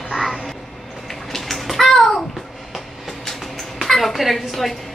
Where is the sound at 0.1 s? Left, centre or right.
Centre.